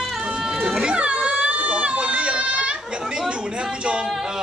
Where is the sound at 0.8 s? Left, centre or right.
Right.